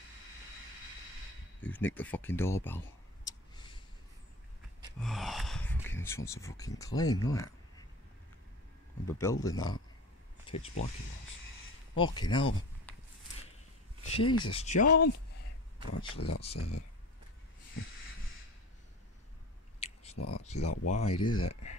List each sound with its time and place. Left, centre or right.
1.6 s speech: centre
3.3 s a sound: centre
5.0 s gasp: centre
7.0 s speech: centre
9.0 s speech: centre
10.4 s a sound: centre
12.0 s speech: centre
12.9 s a sound: centre
14.1 s speech: centre
16.1 s speech: left
19.8 s a sound: centre
20.2 s speech: left
20.9 s speech: centre